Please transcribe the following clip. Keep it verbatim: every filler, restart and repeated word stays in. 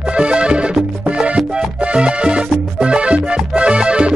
(no speech)